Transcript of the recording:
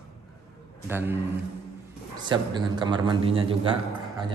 Dan siap dengan kamar mandinya juga, hanya.